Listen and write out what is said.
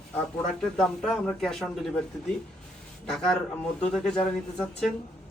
প্রোডাক্টের দামটা আমরা ক্যাশ অন ডেলিভারিতে দিই। ঢাকার মধ্য থেকে যারা নিতে চাচ্ছেন।